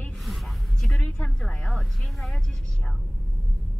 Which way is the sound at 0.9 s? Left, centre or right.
Centre.